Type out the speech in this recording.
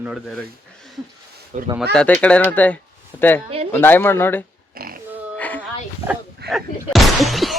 ನೋಡ್ದೆ ಇರೋ. ಇವ್ರು ನಮ್ಮ ಅತ್ತೆ. ಅತ್ತೆ ಕಡೆ ಏನತ್ತೆ? ಅತ್ತೆ, ಒಂದು ಆಯ್ ಮಾಡಿ ನೋಡಿ.